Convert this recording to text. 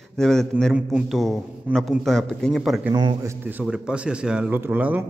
Debe de tener un punto, una punta pequeña para que no sobrepase hacia el otro lado.